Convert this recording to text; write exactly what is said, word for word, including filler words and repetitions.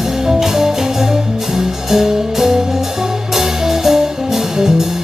(no speech)